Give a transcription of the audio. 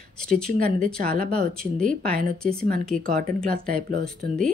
Stitching అనేది చాలా బాగా వచ్చింది. పైన వచ్చేసి మనకి కాటన్ క్లాత్ టైప్లో వస్తుంది.